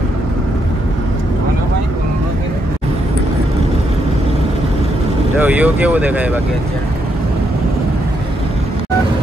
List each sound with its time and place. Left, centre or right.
5.4 s speech: centre